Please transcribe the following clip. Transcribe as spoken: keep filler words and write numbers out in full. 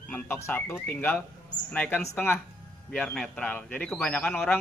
Mentok satu tinggal naikkan setengah biar netral. Jadi kebanyakan orang